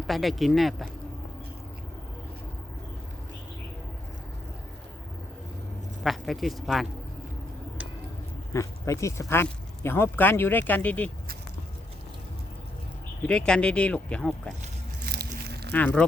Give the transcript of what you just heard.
ไป ได้กิ๋นแน่ ไป ไป ไปตี้สะพาน ไปตี้สะพาน อย่าฮบกั๋น อยู่ด้วยกั๋นดีๆ อยู่ด้วยกั๋นดีๆ ลูก อย่าฮบกั๋น ห้ามรบ